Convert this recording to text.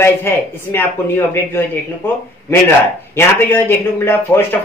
है इसमें आपको न्यू अपडेट जो है देखने को मिल रहा है। यहाँ पे जो है देखने को मिला फर्स्ट ऑफ।